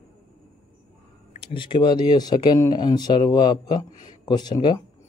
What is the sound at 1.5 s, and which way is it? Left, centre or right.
Speech, centre.